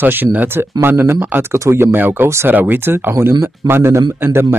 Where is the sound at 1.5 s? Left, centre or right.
Right.